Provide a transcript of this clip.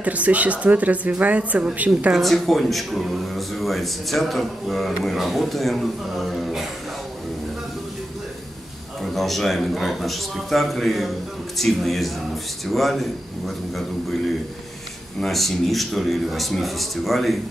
Театр существует, развивается, в общем-то. Потихонечку развивается театр, мы работаем, продолжаем играть наши спектакли, активно ездим на фестивали. В этом году были на 7, что ли, или 8 фестивалей.